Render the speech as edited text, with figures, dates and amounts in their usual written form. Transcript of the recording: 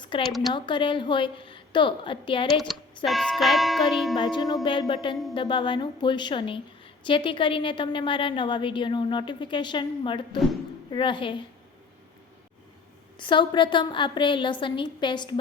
Subscribe ન કરેલ હોય તો અત્યારે જ સબસ્ક્રાઈબ કરી બાજુનું બેલ બટન દબાવવાનું ભૂલશો નહીં, જેથી કરીને તમને મારા નવા વિડીયોનું નોટિફિકેશન મળતું રહે. સૌપ્રથમ આપણે લસણની પેસ્ટ.